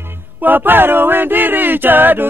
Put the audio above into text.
Waparo wendi Richard.